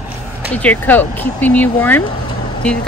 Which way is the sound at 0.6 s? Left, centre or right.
Centre.